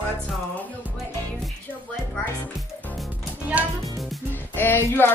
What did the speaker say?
Tom. Your boy Aaron. Your boy Bryson. Young. And you are.